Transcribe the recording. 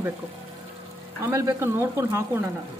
ಬೇಕು. ಆಮೇಲೆ ಬೇಕಾ ನೋಡ್ಕೊಂಡು ಹಾಕೋಣ.